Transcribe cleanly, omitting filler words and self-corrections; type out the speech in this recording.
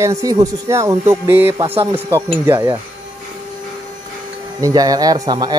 CNC khususnya untuk dipasang di stok Ninja ya. Ninja RR sama